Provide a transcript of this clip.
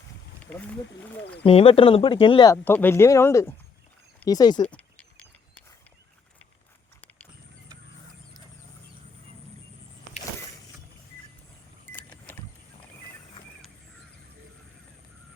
മീൻ വെട്ടണൊന്നും പിടിക്കണില്ല. വലിയ മീനുണ്ട് ഈ സൈസ്.